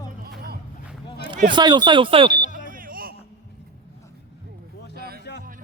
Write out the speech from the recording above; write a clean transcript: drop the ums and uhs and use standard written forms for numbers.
옵사이드, 옵사이드, 옵사이드.